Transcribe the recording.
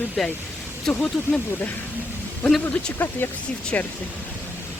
Людей. Цього тут не буде. Вони будуть чекати, як всі в черзі.